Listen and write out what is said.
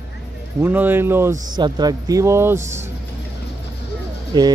Uno de los atractivos.